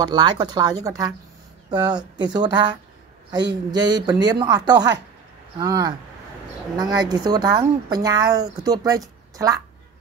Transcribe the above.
គាត់ឡាយគាត់ឆ្លើយគាត់ថាគេសួរថាហើយនិយាយពនាមនោះអស់ទោសហើយហ្នឹងហើយគេសួរថាបញ្ញាកទួតព្រៃឆ្លាក់។